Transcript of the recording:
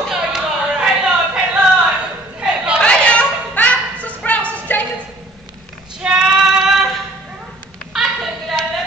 Are you all right? Pray Lord, pray Lord. Pray Lord. Bye, y'all. Bye, Sister Brown, Sister Jenkins. Child, I couldn't get out of that.